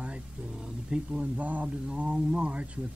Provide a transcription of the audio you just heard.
The people involved in the Long March with